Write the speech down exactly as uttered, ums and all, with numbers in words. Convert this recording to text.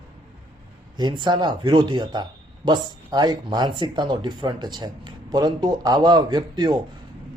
હિંસાના વિરોધી હતા. બસ, આ એક માનસિકતાનો ડિફરન્ટ છે. પરંતુ આવા વ્યક્તિઓ.